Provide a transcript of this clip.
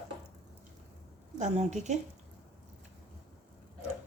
ഇതാ നോക്കിക്കേ.